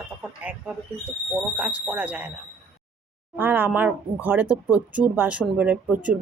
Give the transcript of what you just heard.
তখন একভাবে কিন্তু কোনো কাজ করা যায় না। আর আমার ঘরে তো প্রচুর বাসন বেরোয়, প্রচুর।